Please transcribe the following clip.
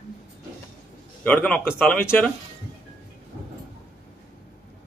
ఎవరికైనా ఒక్క స్థలం ఇచ్చారా?